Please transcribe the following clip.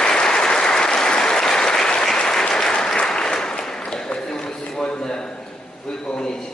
Я хотел бы сегодня выполнить